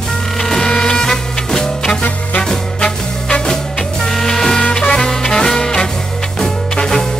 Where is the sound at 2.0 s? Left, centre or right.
Left.